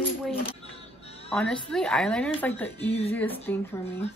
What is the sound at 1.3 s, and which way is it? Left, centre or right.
Speech, centre.